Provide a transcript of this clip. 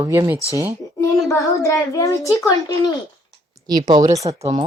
ద్రవ్యమిచ్చి నేను బహుద్రవ్యమిచ్చి కొంటిని. ఈ పౌరసత్వము.